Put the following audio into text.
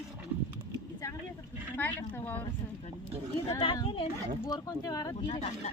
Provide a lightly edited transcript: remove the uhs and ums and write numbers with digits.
चांगली असतात. पाहिलं का वावर? इथं टाकेल ना बोर कोणत्या वारात गेले?